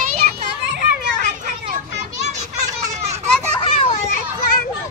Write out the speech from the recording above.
要走在那边，我还看着旁边，这个话我来抓你。